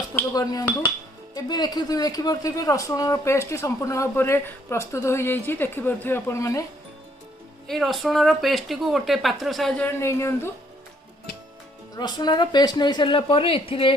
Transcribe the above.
ପ୍ରସ୍ତୁତ କରିନିଅନ୍ତୁ। ଏବେ ଦେଖିପାରୁଥିବେ, ରସୁଣର ପେଷ୍ଟ ସମ୍ପୂର୍ଣ୍ଣ ଭାବରେ ପ୍ରସ୍ତୁତ ହୋଇଯାଇଛି। ଦେଖିପାରୁଥିବେ ଆପଣମାନେ। ଏଇ ରସୁଣର ପେଷ୍ଟଟିକୁ ଗୋଟେ ପାତ୍ର ସାହାଯ୍ୟରେ ନେଇ ନିଅନ୍ତୁ। ରସୁଣର ପେଷ୍ଟ ନେଇ ସାରିଲା ପରେ ଏଥିରେ